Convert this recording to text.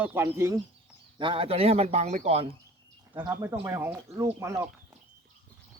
ควันทิ้ง นะตัวนี้ให้มันบังไปก่อน นะครับ ไม่ต้องไปของลูกมันหรอก